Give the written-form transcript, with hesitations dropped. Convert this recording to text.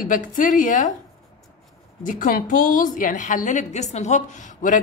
البكتيريا decompose، يعني حللت جسم ال hog.